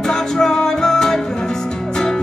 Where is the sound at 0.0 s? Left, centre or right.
Centre.